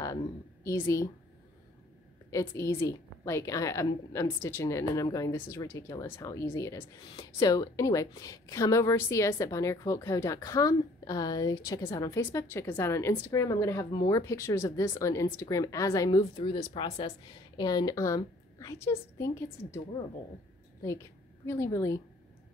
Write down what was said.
Easy. It's easy. Like I'm stitching it and I'm going, this is ridiculous how easy it is. So anyway, come over, see us at bonairequiltco.com. Check us out on Facebook. Check us out on Instagram. I'm going to have more pictures of this on Instagram as I move through this process. And I just think it's adorable. Like really, really,